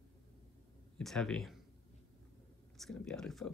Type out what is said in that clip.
It's heavy. It's gonna be out of focus.